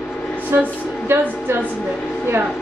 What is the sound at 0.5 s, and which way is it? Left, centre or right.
Speech, right.